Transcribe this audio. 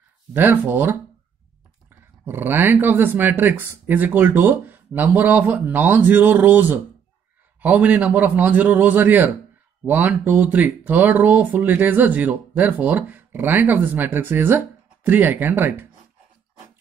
Therefore, rank of this matrix is equal to number of non-zero rows. How many number of non-zero rows are here? 1, 2, 3. Third row full it is a 0. Therefore, rank of this matrix is 3, I can write.